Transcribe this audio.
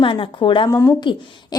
માના ખોળામાં મૂકી.